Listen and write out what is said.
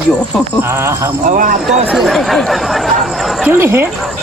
ગયો. હા હા. હવે આ તો છે. કેવડી હે?